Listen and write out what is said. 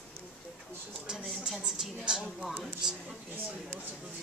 To the intensity that you want.